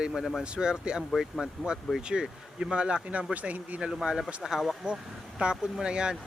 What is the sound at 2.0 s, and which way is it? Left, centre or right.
Speech, centre.